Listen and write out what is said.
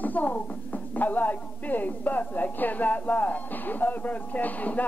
Soul. I like big butts, I cannot lie. The others can't deny.